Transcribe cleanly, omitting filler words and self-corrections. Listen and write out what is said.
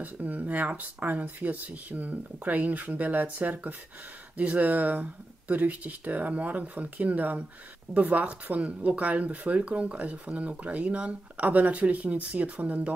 Im Herbst 41 in ukrainischen Bela Zerkow diese berüchtigte Ermordung von Kindern, bewacht von lokalen Bevölkerung, also von den Ukrainern, aber natürlich initiiert von den